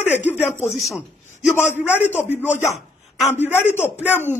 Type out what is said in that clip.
They give them position. You must be ready to be loyal and be ready to play.